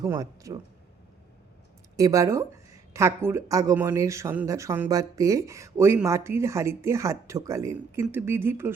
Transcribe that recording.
মাত্র। এবারও ঠাকুর আগমনের সংবাদ পেয়ে ওই মাটির হাঁড়িতে হাত ঢোকালেন, কিন্তু বিধি।